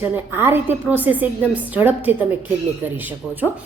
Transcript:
અને આ રીતે પ્રોસેસ એકદમ ઝડપથી તમે ખીરની કરી શકો છો.